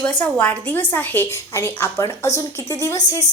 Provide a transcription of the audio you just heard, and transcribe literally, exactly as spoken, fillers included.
जीवाचा वाढदिवस आहे आणि आपण अजून किती दिवस हे.